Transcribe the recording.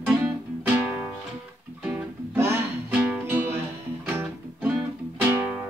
By your eyes.